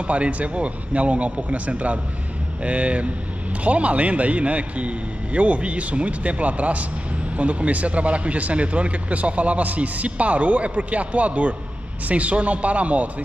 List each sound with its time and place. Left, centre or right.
0.0 s speech: right